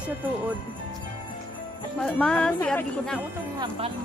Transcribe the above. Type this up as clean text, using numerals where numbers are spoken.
Siya tuod. Ma CR ko. Utong hambal.